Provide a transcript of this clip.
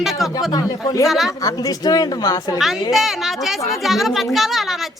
అంత ఇష్టం ఏంటమ్మా అసలు? అంతే, నా చేసిన జగన్ పథకాలు అలా నచ్చి.